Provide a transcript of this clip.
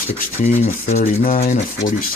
16, a 39, a 46.